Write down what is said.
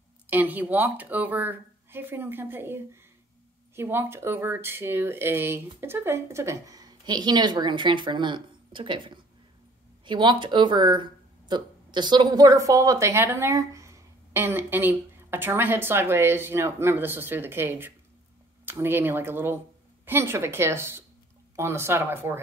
And he walked over, hey, Freedom, can I pet you? He walked over to a, it's okay, it's okay. He knows we're going to transfer in a minute. It's okay, Freedom. He walked over this little waterfall that they had in there, and I turned my head sideways, you know, remember this is through the cage, and he gave me like a little pinch of a kiss on the side of my forehead.